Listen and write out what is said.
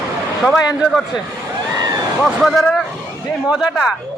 সবাই এনজয় করছে। কক্সবাজারের যে মজাটা।